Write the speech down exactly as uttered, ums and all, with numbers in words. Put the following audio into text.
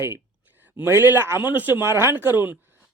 महिलेला अमानुष्य मारहाण करून.